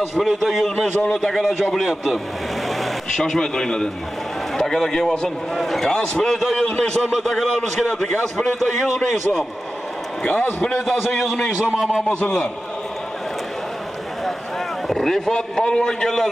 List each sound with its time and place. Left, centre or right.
0.1 s a man's voice: centre
3.1 s a man's voice: centre
10.2 s a man's voice: left
10.9 s a man's voice: centre
11.5 s a man's voice: centre
12.2 s a man's voice: centre
14.9 s a man's voice: centre